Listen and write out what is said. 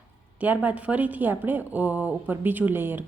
ત્યારબાદ ફરીથી આપણે ઉપર બીજું લેયર.